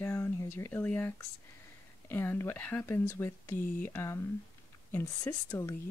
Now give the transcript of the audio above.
Down, here's your iliacs. And what happens with the in systole